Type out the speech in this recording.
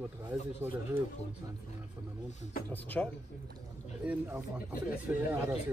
Uhr soll der Höhepunkt sein von der Mondfinsternis. Hast du geschaut? Auf SWR hat das.